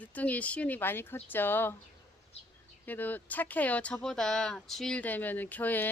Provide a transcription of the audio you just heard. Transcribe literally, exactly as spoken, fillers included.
늦둥이 시은이 많이 컸죠. 그래도 착해요. 저보다 주일 되면은 교회.